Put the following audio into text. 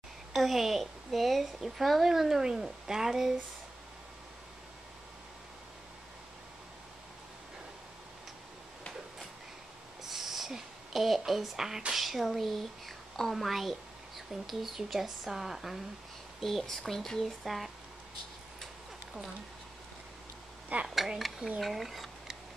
Okay, this, you're probably wondering what that is. It is actually all my Squinkies. You just saw the Squinkies that, hold on, that were in here.